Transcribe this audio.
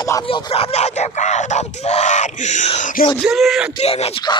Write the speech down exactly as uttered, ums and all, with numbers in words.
Управляйте каждом тварь! Разделили темечко!